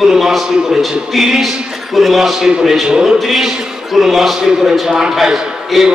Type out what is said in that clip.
কোন মাসকে করেছে 30, কোন মাসকে করেছে 29, কোন মাসকে করেছে 28। এই।